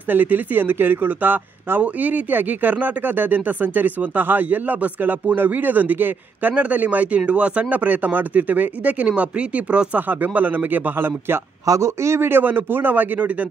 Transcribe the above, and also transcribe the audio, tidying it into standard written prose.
ನಲ್ಲಿ ತಿಳಿಸಿ ಎಂದು ಕೇಳಿಕೊಳ್ಳುತ್ತಾ, ನಾವು ಈ ರೀತಿಯಾಗಿ ಕರ್ನಾಟಕದಾದ್ಯಂತ ಸಂಚರಿಸುವಂತಹ ಎಲ್ಲ ಬಸ್ಗಳ ಪೂರ್ಣ ವಿಡಿಯೋದೊಂದಿಗೆ ಕನ್ನಡದಲ್ಲಿ ಮಾಹಿತಿ ನೀಡುವ ಸಣ್ಣ ಪ್ರಯತ್ನ ಮಾಡುತ್ತಿರ್ತೇವೆ. ಇದಕ್ಕೆ ನಿಮ್ಮ ಪ್ರೀತಿ, ಪ್ರೋತ್ಸಾಹ, ಬೆಂಬಲ ನಮಗೆ ಬಹಳ ಮುಖ್ಯ. ಹಾಗೂ ಈ ವಿಡಿಯೋವನ್ನು ಪೂರ್ಣವಾಗಿ ನೋಡಿದಂಥ.